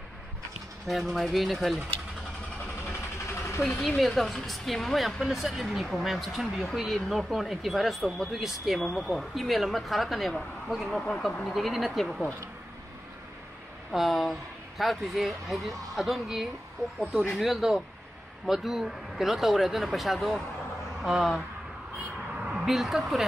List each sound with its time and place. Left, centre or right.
0.8 s speech: centre
3.3 s vehicle: left
3.7 s speech: centre
13.9 s speech: centre
22.7 s speech: centre